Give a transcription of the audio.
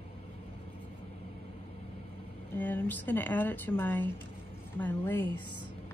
And I'm just gonna add it to my lace.